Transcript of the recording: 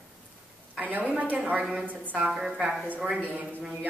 I know we might get in arguments at soccer practice or in games when you